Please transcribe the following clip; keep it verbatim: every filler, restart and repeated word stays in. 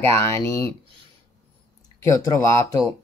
Pagani, che ho trovato.